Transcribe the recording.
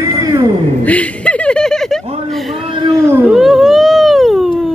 Olha o Mário! Uhul!